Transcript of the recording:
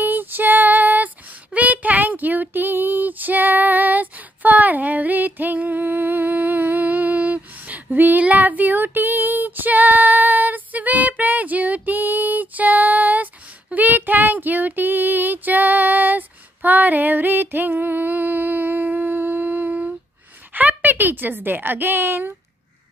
Teachers. We thank you, teachers, for everything. We love you, teachers. We praise you, teachers. We thank you, teachers, for everything. Happy Teachers' Day again.